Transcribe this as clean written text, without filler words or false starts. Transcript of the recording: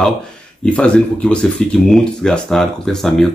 E fazendo com que você fique muito desgastado, com o pensamento.